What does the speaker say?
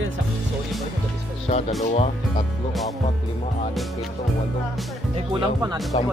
Isa, dalawa, tatlo, apat, lima, anim, pito, walo. Eh, kulang pa natin.